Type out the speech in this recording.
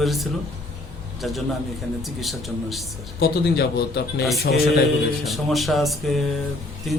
ছিল, যার জন্য আমি এখানে চিকিৎসার জন্য এসেছি। কতদিন যাবত আপনি এই সমস্যাটায় ভুগেছেন? সমস্যা আজকে 3